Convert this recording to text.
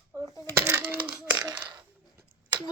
Orada.